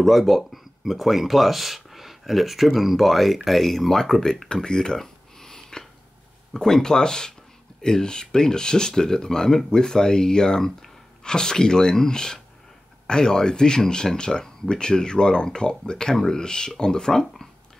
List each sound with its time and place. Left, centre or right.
0.0 s speech: centre
4.5 s a sound: centre
6.5 s speech: centre